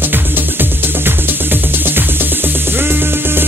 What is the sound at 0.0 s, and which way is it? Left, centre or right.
Music, right.